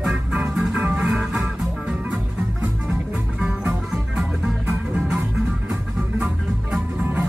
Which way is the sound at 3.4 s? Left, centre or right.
Centre.